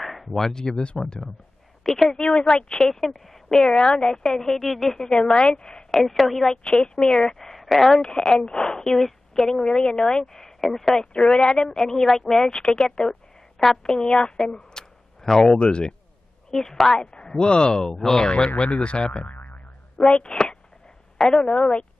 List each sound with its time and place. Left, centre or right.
0.0 s speech: centre
1.8 s speech: centre
2.1 s speech: centre
3.7 s speech: centre
5.0 s speech: centre
5.9 s a woman's voice: centre
6.5 s a woman's voice: centre
11.3 s speech: centre
16.4 s speech: centre
18.6 s speech: left
19.3 s boing: left
20.2 s speech: centre